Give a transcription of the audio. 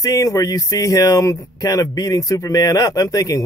Scene where you see him kind of beating Superman up, I'm thinking,